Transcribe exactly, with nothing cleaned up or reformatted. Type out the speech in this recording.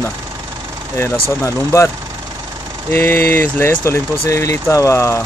En la zona lumbar. Y esto le imposibilitaba.